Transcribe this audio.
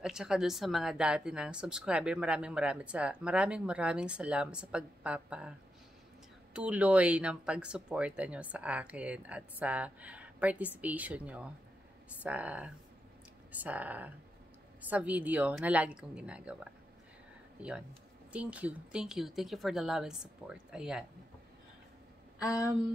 At saka dun sa mga dati ng subscriber, maraming maraming maraming salamat sa pagpapatuloy ng pagsuporta nyo sa akin at sa participation nyo sa video na lagi kong ginagawa. Yon. Thank you. Thank you. Thank you for the love and support. Ayan.